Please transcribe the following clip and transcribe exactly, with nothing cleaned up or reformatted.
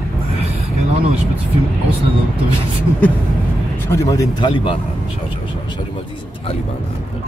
Keine Ahnung, ich bin zu viel mit Ausländern unterwegs. Schau dir mal den Taliban an. Schau, schau, schau. Schau dir mal diesen Taliban an.